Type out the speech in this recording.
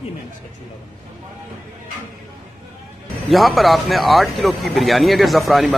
ये मैंने इसका चूल्हा बना। यहाँ पर आपने 8 किलो की बिरयानी अगर ज़फ़रानी।